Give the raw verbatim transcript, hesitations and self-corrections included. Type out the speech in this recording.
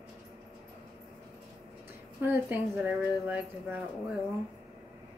One of the things that I really liked about oil